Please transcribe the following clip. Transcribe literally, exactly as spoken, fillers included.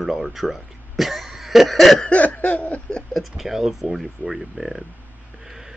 dollar truck. That's California for you, man.